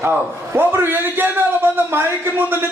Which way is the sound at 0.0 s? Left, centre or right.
Right.